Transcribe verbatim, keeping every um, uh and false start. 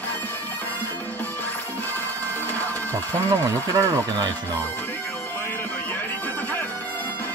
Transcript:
さあ、こんなもん避けられるわけないしな。